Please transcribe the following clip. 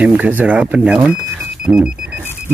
Because they're up and down.